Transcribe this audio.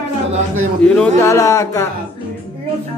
Ino talaka.